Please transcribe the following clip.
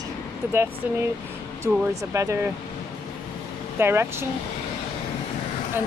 the destiny towards a better direction. And